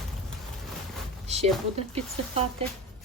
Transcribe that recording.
Ще буде підсихати.